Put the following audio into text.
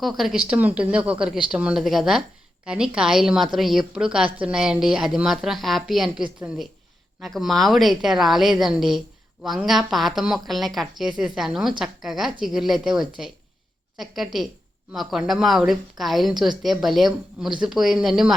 ఒక్కొక్కరికి ఇష్టం ఉంటుంది, ఒక్కొక్కరికి ఇష్టం ఉండదు కదా. కానీ కాయలు మాత్రం ఎప్పుడూ కాస్తున్నాయండి. అది మాత్రం హ్యాపీ అనిపిస్తుంది. నాకు మామిడి అయితే రాలేదండి. వంగ పాత మొక్కల్ని కట్ చేసేసాను, చక్కగా చిగుర్లు అయితే వచ్చాయి. చక్కటి మా కొండ మామిడి కాయలను చూస్తే భలే మురిసిపోయిందండి మా.